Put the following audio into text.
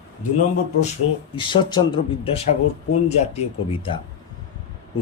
2 নম্বর প্রশ্ন, ঈশ্বরচন্দ্র বিদ্যাসাগর কোন জাতীয় কবিতা?